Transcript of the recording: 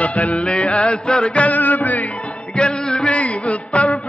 خلي اثر قلبي قلبي بالطرف.